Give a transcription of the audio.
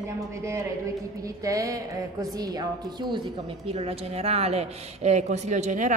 Andiamo a vedere due tipi di tè, così a occhi chiusi, come pillola generale, consiglio generale.